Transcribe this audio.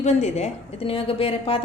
ಬಂದಿದೆ. ಇದನ್ನ ಇವಾಗ ಬೇರೆ ಪಾತ್ರೆ.